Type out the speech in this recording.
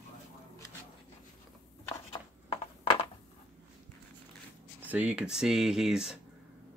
So you can see he's